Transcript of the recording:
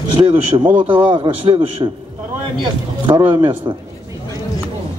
Следующий. Молотова Агро. Следующий. Второе место. Второе место.